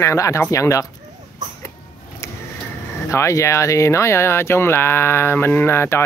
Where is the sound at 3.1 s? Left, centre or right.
Left.